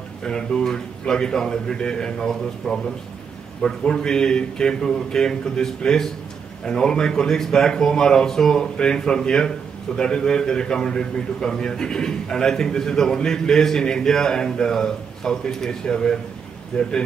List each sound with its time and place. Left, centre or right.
0.2 s a man's voice: centre